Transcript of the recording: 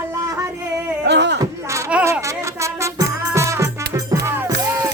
রে।